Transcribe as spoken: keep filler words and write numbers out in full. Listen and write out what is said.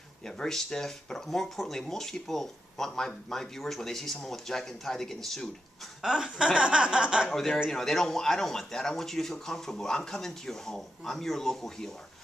Yeah, very stiff. But more importantly, most people, my, my viewers, when they see someone with a jacket and tie, they're getting sued. Right? Or they're, you know, they don't want, I don't want that. I want you to feel comfortable. I'm coming to your home. I'm your local healer.